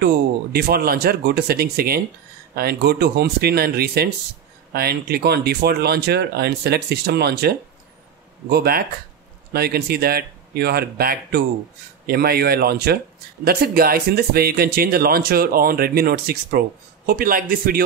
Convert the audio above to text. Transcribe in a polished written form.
To default launcher, go to settings again and go to home screen and recents and click on default launcher and select system launcher. Go back. Now you can see that you are back to MIUI launcher. That's it guys. In this way you can change the launcher on Redmi Note 6 Pro. Hope you like this video.